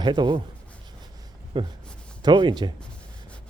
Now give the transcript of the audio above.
해도 더 이제.